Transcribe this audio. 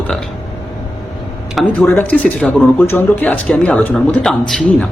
আমি ধরে রাখছি শ্রী শ্রী ঠাকুর অনুকূল চন্দ্রকে আজকে আমি আলোচনার মধ্যে টানছিই না।